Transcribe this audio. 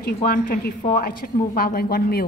21, 24, I just move out by 1 mil.